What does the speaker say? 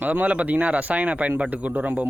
முதல்ல பார்த்தீங்கன்னா ரசாயன பயன்பாட்டுக்கு கொண்டு வரும்போது.